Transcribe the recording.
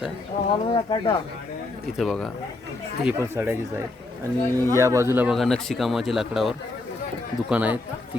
इथे बघा, ही पण साड्याचीच आहे. आणि या बाजूला बघा, नक्षीकामाचे लाकडावर दुकान आहे ती.